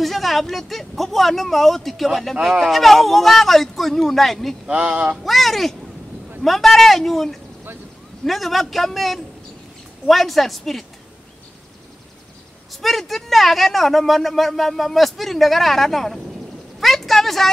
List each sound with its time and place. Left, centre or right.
0.0 s speech: centre
4.6 s speech: right
5.2 s speech: centre
12.8 s speech: centre
16.8 s a sound: centre